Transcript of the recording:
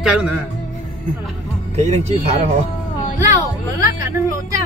Trái luôn nè. Thế đang chịu phá rồi hả? Lâu, nó lắc cả nó lộ.